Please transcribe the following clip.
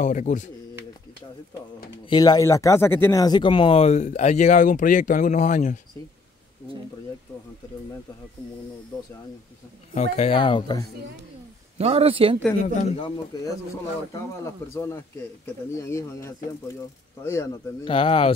Recursos. Sí, aquí casi todos somos. ¿Y las casas que tienen así como ha llegado algún proyecto en algunos años? Sí, hubo un proyecto anteriormente, hace como unos 12 años quizás. Ok, ah, ok. No, reciente, no tan. Digamos que eso solo abarcaba a las personas que tenían hijos en ese tiempo, yo todavía no tenía. Ah, o